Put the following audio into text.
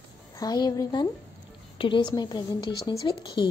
Hi everyone, today's my presentation is with ghee.